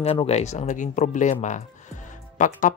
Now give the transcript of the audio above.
Ano guys, ang naging problema, pagka